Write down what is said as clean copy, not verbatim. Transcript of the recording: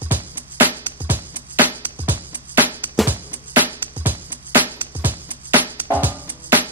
(no speech)